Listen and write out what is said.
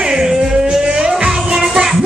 I wanna rock.